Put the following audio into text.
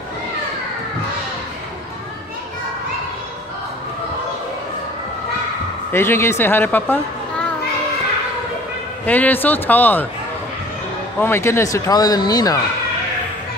Adrian, can you say hi to Papa? Hi. Adrian is so tall. Oh my goodness, you're taller than me now.